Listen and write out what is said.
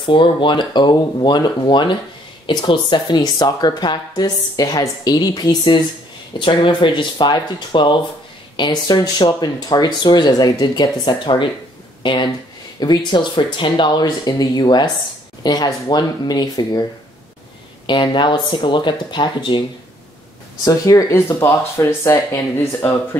41011. It's called Stephanie Soccer Practice. It has 80 pieces. It's recommended for ages 5 to 12, and it's starting to show up in Target stores, as I did get this at Target, and it retails for $10 in the US, and it has one minifigure. And now let's take a look at the packaging. So here is the box for the set, and it is a pretty